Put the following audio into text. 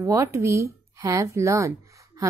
What we have learned.